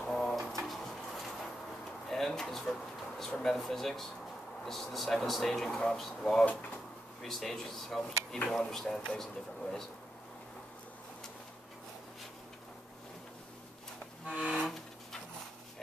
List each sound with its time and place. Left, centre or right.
0.0 s drawer open or close: centre
0.5 s a sound: centre
4.6 s speech: centre
14.3 s music: centre